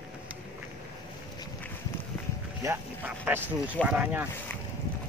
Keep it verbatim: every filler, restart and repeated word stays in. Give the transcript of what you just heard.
Ya, kita tes dulu suaranya.